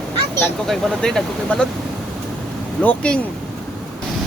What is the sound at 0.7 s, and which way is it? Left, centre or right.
Speech, centre.